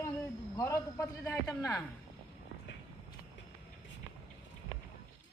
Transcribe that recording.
ঘর তো পাত্রী দেখাইতাম না।